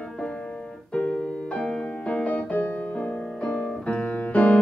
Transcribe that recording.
(no speech)